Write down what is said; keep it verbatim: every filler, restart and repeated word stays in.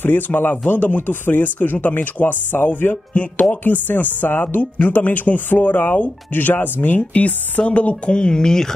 Fresca, uma lavanda muito fresca, juntamente com a sálvia, um toque incensado, juntamente com floral de jasmim e sândalo com mirra.